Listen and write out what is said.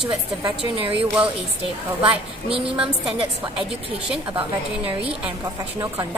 Towards the veterinary world is they provide minimum standards for education about veterinary and professional conduct.